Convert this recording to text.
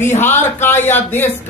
बिहार का या देश।